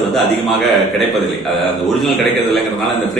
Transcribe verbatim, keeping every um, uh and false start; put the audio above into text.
வந்து அதிகமாக கிடைப்பதில்லை. அந்த ஒரிஜினல் கிடைக்கிறது இல்லைங்கிறதுனால இந்த.